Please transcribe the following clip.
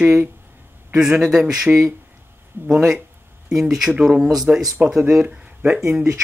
Düzünü demişik. Bunu indiki durumumuz da isbat edir və indiki.